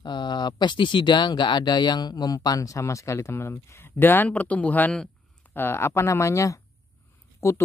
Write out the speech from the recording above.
pestisida, nggak ada yang mempan sama sekali teman-teman. Dan pertumbuhan apa namanya, kutu.